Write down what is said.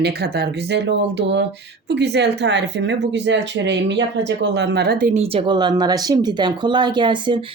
Ne kadar güzel oldu. Bu güzel tarifimi, bu güzel çöreğimi yapacak olanlara, deneyecek olanlara şimdiden kolay gelsin.